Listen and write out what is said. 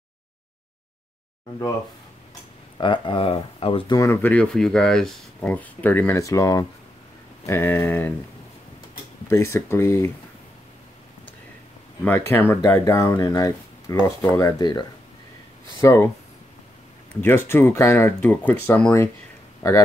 Turned off. I was doing a video for you guys, almost 30 minutes long, and basically my camera died down and I lost all that data. So just to kind of do a quick summary, I got